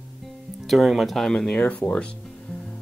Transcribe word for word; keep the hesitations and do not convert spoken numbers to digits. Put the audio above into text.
During my time in the Air Force,